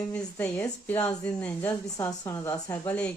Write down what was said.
Evimizdeyiz. Biraz dinleneceğiz. Bir saat sonra da Asel Bale'ye.